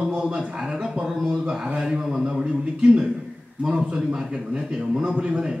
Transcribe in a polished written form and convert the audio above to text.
मलमा झारेर परल मलको हाराहारीमा भन्दा बढी उसले किन्दैन। मोनोपोली मार्केट भने त्यही हो। मोनोपोली भने।